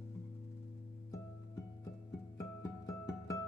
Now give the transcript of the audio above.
(no speech)